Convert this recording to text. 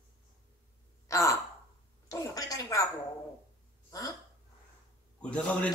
야, 똥 빨리 다닌 거라고. 응? 그걸 내가 그랬.